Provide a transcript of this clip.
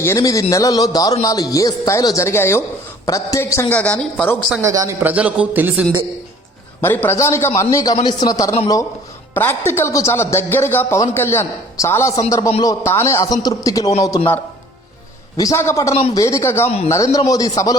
8 నెలల్లో దారుణాలు ఏ స్థాయిలో జరిగాయో ప్రత్యక్షంగా కానీ పరోక్షంగా కానీ ప్రజలకు తెలిసిందే. మరి ప్రజానికం అన్నీ గమనిస్తున్న తరుణంలో ప్రాక్టికల్కు చాలా దగ్గరగా పవన్ కళ్యాణ్ చాలా సందర్భంలో తానే అసంతృప్తికి లోనవుతున్నారు. విశాఖపట్నం వేదికగా నరేంద్ర మోదీ సభలో